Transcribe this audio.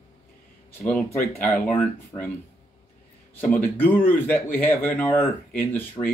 It's a little trick I learned from some of the gurus that we have in our industry.